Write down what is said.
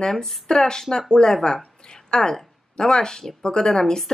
Straszna ulewa, ale no właśnie, pogoda na mnie